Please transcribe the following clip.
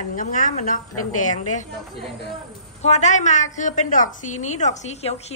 อันงามๆ มันเนาะ ครับผม แดงๆ เด้ ดอกสีแดงๆ พอได้มาคือเป็นดอกสีนี้ ดอกสีเขี